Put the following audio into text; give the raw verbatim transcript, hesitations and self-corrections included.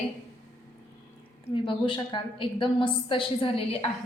तुम्ही बघू शकाल, एकदम मस्त अशी झालेली आहे.